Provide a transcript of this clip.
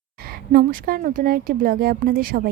নমস্কার, নতুন আরেকটি ব্লগে আপনাদের সবাই।